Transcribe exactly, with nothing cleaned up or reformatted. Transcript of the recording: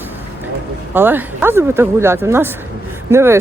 Але разом так гуляти у нас не вийшло.